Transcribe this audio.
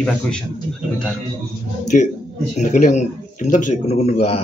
Evacuation. Te na ka liang kim don seh kano kano ka.